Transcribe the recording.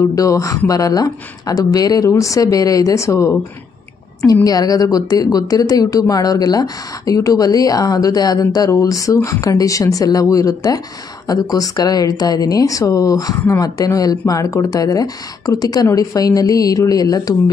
ದುಡ್ಡು ಬರಲ್ಲ. ಅದು ಬೇರೆ ರೂಲ್ಸೇ ಬೇರೆ ಇದೆ. ಸೊ ನಿಮಗೆ ಯಾರಿಗಾದ್ರೂ ಗೊತ್ತಿರುತ್ತೆ ಯೂಟ್ಯೂಬ್ ಮಾಡೋರಿಗೆಲ್ಲ, ಯೂಟ್ಯೂಬಲ್ಲಿ ಅದರದ್ದೇ ಆದಂಥ ರೂಲ್ಸು ಕಂಡೀಷನ್ಸ್ ಎಲ್ಲವೂ ಇರುತ್ತೆ. ಅದಕ್ಕೋಸ್ಕರ ಹೇಳ್ತಾ ಇದ್ದೀನಿ. ಸೊ ನಮ್ಮ ಅತ್ತೆನೂ ಹೆಲ್ಪ್ ಮಾಡಿಕೊಡ್ತಾ ಇದ್ದಾರೆ. ಕೃತಿಕಾ ನೋಡಿ ಫೈನಲಿ ಈರುಳ್ಳಿ ಎಲ್ಲ ತುಂಬಿ.